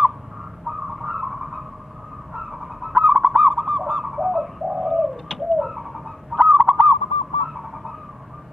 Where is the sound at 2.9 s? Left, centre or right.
Right.